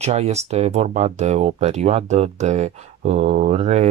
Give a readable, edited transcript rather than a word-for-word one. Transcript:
Este vorba de o perioadă de